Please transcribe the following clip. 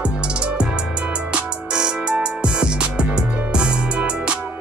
(no speech)